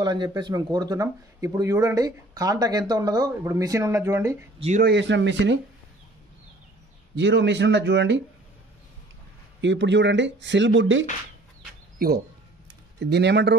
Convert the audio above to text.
అని చెప్పేసి మేము కోరుతున్నాం. ఇప్పుడు చూడండి కాంటాక్ట్ ఎంత ఉన్నదో. ఇప్పుడు మిషన్ ఉన్నది చూడండి, జీరో చేసిన machine, zero machine ఉన్నది చూడండి. ఇప్పుడు చూడండి సిల్ బుడ్డి, ఇగో దీన్ని ఏమంటారు?